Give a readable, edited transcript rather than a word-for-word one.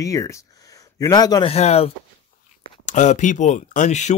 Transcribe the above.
Years. You're not going to have people unsure.